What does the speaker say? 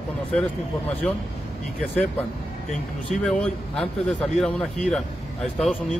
Conocer esta información y que sepan que inclusive hoy, antes de salir a una gira a Estados Unidos,